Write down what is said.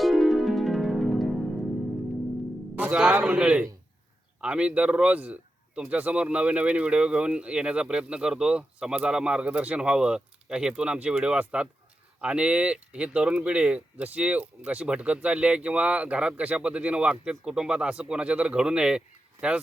नमस्कार मंडळी, आम्ही दररोज तुमच्यासमोर नवीन नवीन व्हिडिओ घेऊन येण्याचा प्रयत्न करतो. समाजाला मार्गदर्शन व्हावं या हेतून आमचे व्हिडिओ असतात. आणि ही तरुण पिढी जशी कशी भटकत चालली आहे किंवा घरात कशा पद्धतीनं वागतात, कुटुंबात असं कोणाच्या तर घडू नये त्या.